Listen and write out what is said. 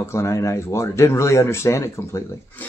Alkalinized water. Didn't really understand it completely.